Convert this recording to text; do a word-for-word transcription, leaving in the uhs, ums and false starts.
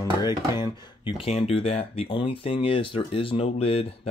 On your egg pan, you can do that. The only thing is there is no lid.